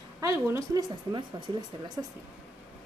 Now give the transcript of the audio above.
A algunos se les hace más fácil hacerlas así.